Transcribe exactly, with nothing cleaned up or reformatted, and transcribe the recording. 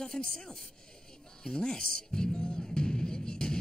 Off himself. Unless...